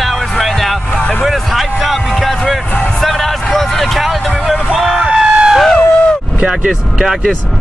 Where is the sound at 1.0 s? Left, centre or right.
Left.